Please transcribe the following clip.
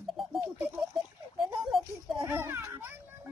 Nanonood kita.